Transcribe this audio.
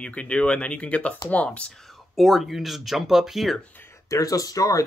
You can do, and then you can get the thwomps. Or you can just jump up here. There's a star.